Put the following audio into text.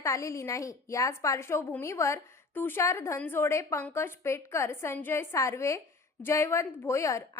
आलेली नाही. याच पार्श्वभूमीवर तुषार धनजोडे, पंकज पेटकर, संजय सार्वे, जयवंत भोयर.